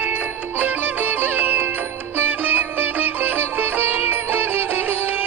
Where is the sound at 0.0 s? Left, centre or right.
Right.